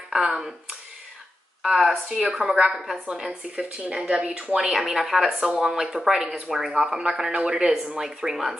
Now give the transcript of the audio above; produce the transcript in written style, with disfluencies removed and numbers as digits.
Studio Chromographic Pencil in NC15 NW20. I mean, I've had it so long, like the writing is wearing off. I'm not gonna know what it is in like 3 months.